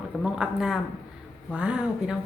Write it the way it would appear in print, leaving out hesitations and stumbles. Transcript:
แล้วก็หม่องอาบน้ำ ว้าว พี่น้อง